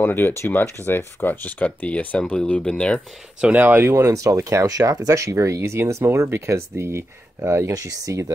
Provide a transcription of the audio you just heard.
Want to do it too much because I've just got the assembly lube in there. So now I do want to install the camshaft. It's actually very easy in this motor because the you can actually see